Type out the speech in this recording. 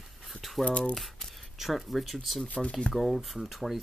for 12. Trent Richardson, Funky Gold from 20.